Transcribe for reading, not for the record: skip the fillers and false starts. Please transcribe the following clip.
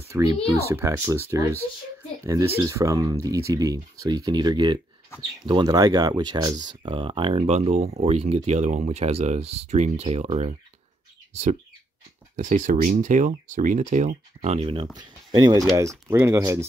Three booster pack blisters, and this is from the ETB. So you can either get the one that I got, which has Iron Bundle, or you can get the other one, which has a Stream Tail, or a, did I say Serene Tail? Serena Tail? I don't even know. Anyways, guys, we're going to go ahead and